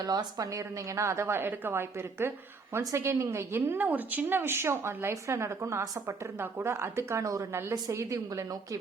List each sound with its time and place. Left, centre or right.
0.0 s a woman's voice: right